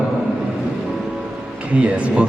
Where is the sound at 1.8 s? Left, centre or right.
Right.